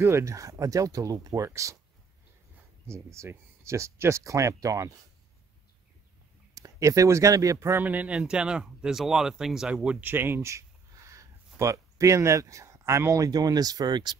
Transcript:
Good a Deltaloop works. As you can see, just clamped on. If it was going to be a permanent antenna, there's a lot of things I would change. But being that I'm only doing this for